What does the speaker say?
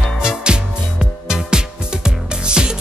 (no speech)